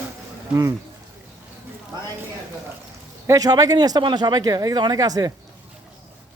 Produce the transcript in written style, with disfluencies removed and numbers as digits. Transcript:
হুম, এই সবাইকে নিয়ে আসতে পারো না, সবাইকে, এই অনেকে আছে।